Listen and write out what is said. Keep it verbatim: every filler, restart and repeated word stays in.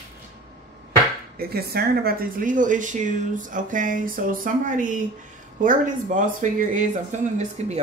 They're concerned about these legal issues, okay? So somebody, whoever this boss figure is, I'm feeling this could be a